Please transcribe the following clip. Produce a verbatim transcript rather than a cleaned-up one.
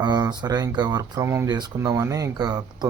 సరే ఇంకా work from home చేసుకుందామని ఇంకా.